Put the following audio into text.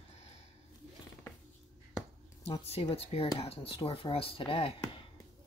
Let's see what Spirit has in store for us today.